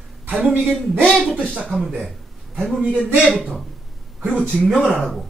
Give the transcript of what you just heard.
닮음이겠네부터 시작하면 돼. 닮음이겠네부터. 그리고 증명을 하라고.